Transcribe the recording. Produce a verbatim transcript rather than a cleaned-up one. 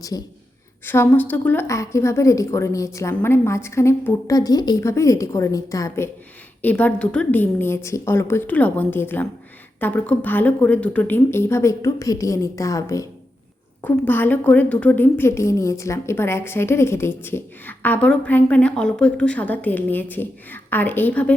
সমস্তগুলো একইভাবে রেডি করে নিয়েছিলাম, মানে মাঝখানে পুরটা দিয়ে এইভাবে রেডি করে নিতে হবে। এবার দুটো ডিম নিয়েছি, অল্প একটু লবণ দিয়ে দিলাম। তারপর খুব ভালো করে দুটো ডিম এইভাবে একটু ফেটিয়ে নিতে হবে। খুব ভালো করে দুটো ডিম ফেটিয়ে নিয়েছিলাম, এবার এক সাইডে রেখে দিচ্ছি। আবারও ফ্রাইং প্যানে অল্প একটু সাদা তেল নিয়েছি, আর এইভাবে।